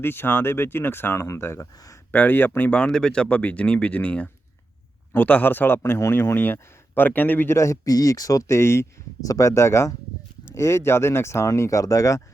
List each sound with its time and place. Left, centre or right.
0.0 s speech: left
2.8 s speech: centre; by 7.5 s left
7.5 s speech: left
9.2 s speech: left